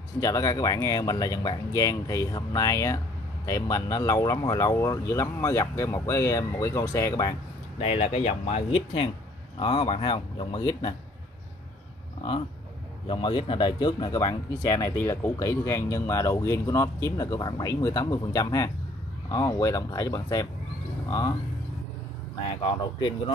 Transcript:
Xin chào tất cả các bạn nghe, mình là Dần Bạn Giang. Thì hôm nay á, tiệm mình nó lâu lắm rồi, lâu dữ lắm mới gặp một cái con xe các bạn. Đây là cái dòng Magit ha. Đó các bạn thấy không, dòng Magit nè. Đó, dòng Magit là đời trước nè các bạn. Cái xe này tuy là cũ kỹ thì khen nhưng mà đồ zin của nó chiếm là cỡ khoảng 70-80% ha. Đó, quay tổng thể cho bạn xem. Đó nè, còn đồ zin của nó.